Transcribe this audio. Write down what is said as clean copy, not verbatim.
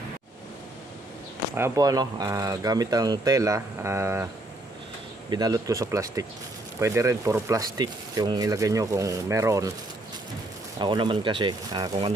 Ayan po ano, gamit ang tela, binalot ko sa plastic. Pwede rin puro plastic yung ilagay nyo kung meron. Ako naman kasi, kung ano.